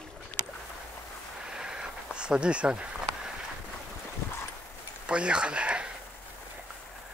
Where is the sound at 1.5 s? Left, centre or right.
Centre.